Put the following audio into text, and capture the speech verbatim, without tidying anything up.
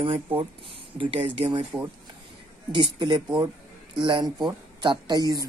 Port, দুইটা H D M I port, display port, LAN port, চারটা।